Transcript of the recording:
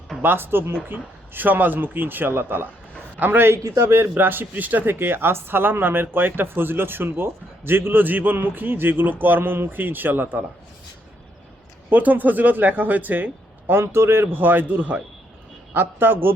বাস্তবমুখী, সমাজমুখী ইনশাআল্লাহ তাআলা। আমরা এই কিতাবের 82 পৃষ্ঠা থেকে আস সালাম নামের কয়েকটা ফজিলত শুনবো, যেগুলো জীবনমুখী, যেগুলো কর্মমুখী ইনশাআল্লাহ তাআলা। প্রথম ফজিলত লেখা হয়েছে, অন্তরের ভয় দূর হয়, আত্মা।